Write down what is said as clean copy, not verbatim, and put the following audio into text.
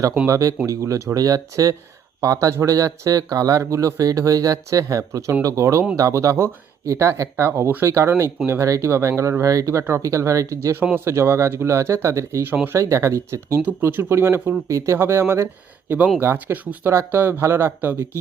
এরকমভাবে কুঁড়িগুলো ঝরে যাচ্ছে, পাতা ঝরে যাচ্ছে, কালারগুলো ফেড হয়ে যাচ্ছে। হ্যাঁ, প্রচণ্ড গরম, দাবদাহ, এটা একটা অবশ্যই কারণ। এই পুনে ভ্যারাইটি বা ব্যাঙ্গালোর ভ্যারাইটি বা ট্রপিক্যাল ভ্যারাইটির যে সমস্ত জবা গাছগুলো আছে তাদের এই সমস্যাই দেখা দিচ্ছে। কিন্তু প্রচুর পরিমাণে ফুল পেতে হবে আমাদের এবং গাছকে সুস্থ রাখতে হবে, ভালো রাখতে হবে। কী